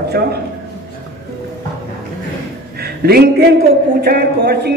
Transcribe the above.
Lingten ko puchar ko.